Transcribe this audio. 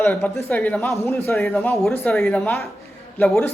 10%, 3%, 1% இல்லை 1.